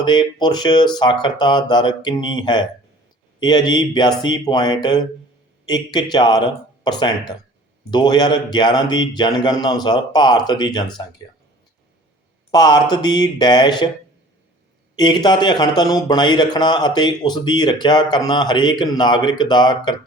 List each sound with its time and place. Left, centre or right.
0.0 s speech: centre
12.5 s speech: centre
14.9 s speech: centre